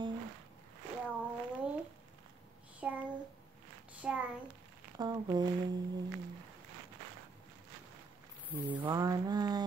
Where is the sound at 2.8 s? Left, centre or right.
Centre.